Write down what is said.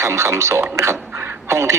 ธรรมคำสอนนะครับ ห้องที่